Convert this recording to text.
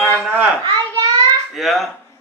Mana? Ayah. Ya.